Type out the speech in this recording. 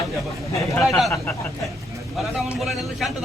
बोलायचं असलं. मराठा म्हणून बोलायचं असलं, शांत.